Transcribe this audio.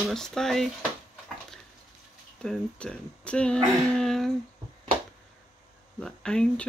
To stay. Dun, dun, dun. The angel.